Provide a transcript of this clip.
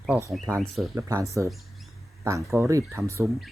พ่อของพรานเสิร์ชและพรานเสิร์ช ต่างก็รีบทำซุ้ม